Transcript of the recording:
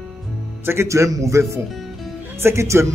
C'est que tu as un mauvais fond. C'est que tu es